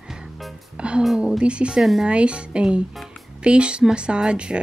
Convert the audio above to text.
Oh, this is a nice face massager.